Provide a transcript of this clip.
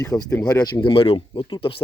Їхав з тим гарячим димарем. Отут все.